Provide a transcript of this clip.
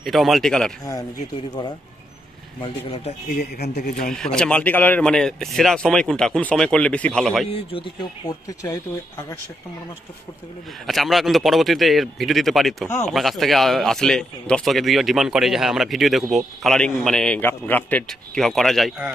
এটাও multi colour. হ্যাঁ, নিজে তৈরি করা মাল্টি কালারটা, এই যে এখান থেকে জয়েন্ট করা। আচ্ছা, মাল্টি কালারের মানে সেরা সময় কোনটা, কোন সময় করলে বেশি ভালো হয়? যদি কেউ করতে চায় তো ওই আগস্ট সেপ্টেম্বর মাসটা করতে গেলে better। আচ্ছা, আমরা কিন্তু পরবর্তীতে এর ভিডিও দিতে পারি তো? হ্যাঁ, আপনার কাছ থেকে আসলে দর্শক যদি ডিমান্ড করে যে হ্যাঁ আমরা ভিডিও দেখবো কালারিং মানে গ্রাফটেড কীভাবে করা যায়। হ্যাঁ।